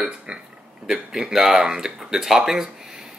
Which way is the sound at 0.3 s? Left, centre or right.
Centre.